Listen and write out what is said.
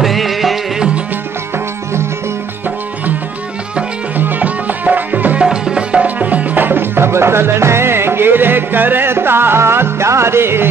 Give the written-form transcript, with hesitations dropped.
रे। सब चलने गिरे करता त्यारे।